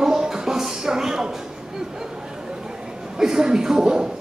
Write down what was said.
Blockbuster out. It's got to be cool.